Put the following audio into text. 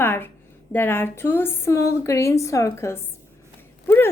Var. There are two small green circles.